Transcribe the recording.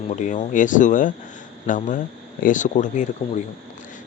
முடியும். இயேசுவை நாம் இயேசு கூடவே இருக்க முடியும்.